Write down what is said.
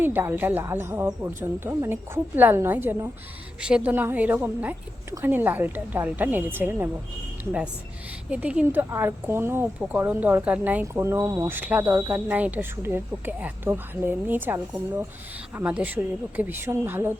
ডালটা লাল হওয়া পর্যন্ত, মানে খুব লাল নয় যেন সেদ্ধ না হয় এরকম নয়, একটুখানি ডালটা নেড়ে চেড়ে নেব, ব্যাস। এতে কিন্তু আর কোনো উপকরণ দরকার নাই, কোনো মশলা দরকার নাই। এটা শরীরের পক্ষে এত ভালো। এমনি চাল কুমড়ো আমাদের শরীরের পক্ষে ভীষণ ভালো।